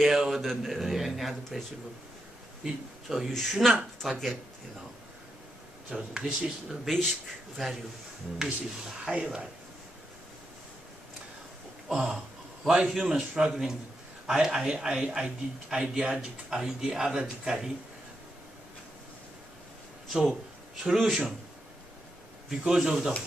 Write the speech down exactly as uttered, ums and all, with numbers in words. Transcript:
Or the, any other place you go. It- So you should not forget, you know. So this is the basic value. This is the high value. Uh, why humans struggling? I, I, I, I did ideologic, ideologically. So solution, because of the.